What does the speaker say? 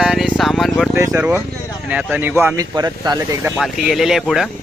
आणि सामान भरतोय सर्व आणि आता निघू आम्ही परत चालत. एकदा पालखी गेलेली आहे पुढं.